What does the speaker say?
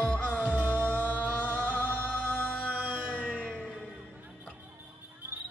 เอ๋ย